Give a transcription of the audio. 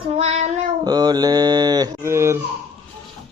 Ole.